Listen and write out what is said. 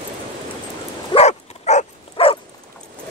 (no speech)